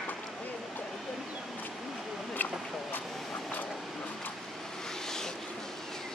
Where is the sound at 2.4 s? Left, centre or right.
Left.